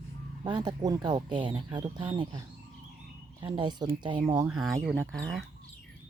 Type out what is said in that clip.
บ้านตระกูลเก่าแก่นะคะ ทุกท่านเลยค่ะ ท่านใดสนใจมองหาอยู่นะคะ